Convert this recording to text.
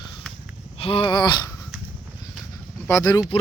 বাঁধের উপর।